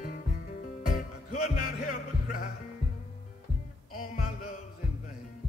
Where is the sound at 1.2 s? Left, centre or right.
Left.